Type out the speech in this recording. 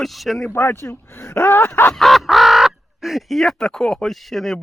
Ще не бачив. Я такого ще не